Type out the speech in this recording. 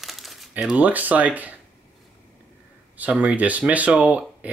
It looks like Summary Dismissal.